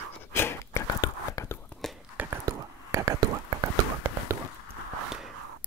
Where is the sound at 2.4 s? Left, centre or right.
Right.